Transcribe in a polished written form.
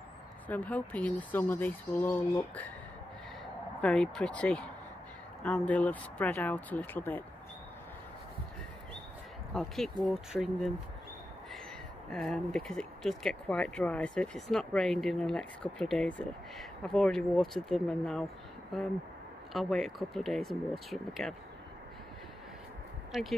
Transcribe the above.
So I'm hoping in the summer these will all look very pretty and they'll have spread out a little bit. I'll keep watering them because it does get quite dry, so if it's not rained in the next couple of days, I've already watered them, and now I'll wait a couple of days and water them again. Thank you.